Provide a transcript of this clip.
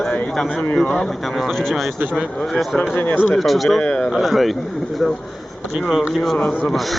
Witamy. Miło. Witamy. Z Oświęcimia jesteśmy. Ja wprawdzie nie z TV Gry, ale Hej. Dzięki, miło was zobaczyć.